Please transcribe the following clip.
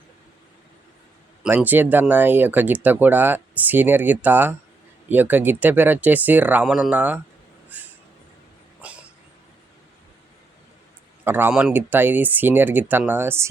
మంచి ఎద్దన్న ఈ యొక్క గిత్త కూడా సీనియర్ గిత్త. ఈ యొక్క గిత్త పేరు వచ్చేసి రామనన్న. రామన్ గిత్త ఇది సీనియర్ గిత్త అన్న.